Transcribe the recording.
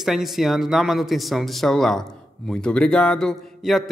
Está iniciando na manutenção de celular. Muito obrigado e até.